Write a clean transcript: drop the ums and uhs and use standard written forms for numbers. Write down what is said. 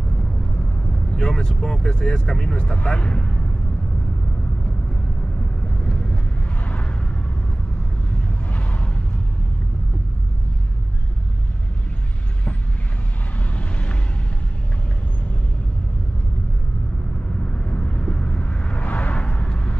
Yo me supongo que este ya es camino estatal.